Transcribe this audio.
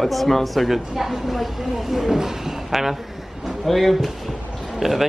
It smells so good. Hi, man. How are you? Yeah, thank